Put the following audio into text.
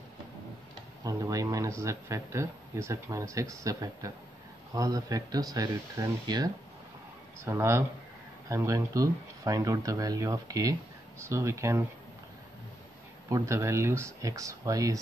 and y minus z factor, z minus x is a factor. All the factors I written here. So now I am going to find out the value of k. So we can put the values x, y,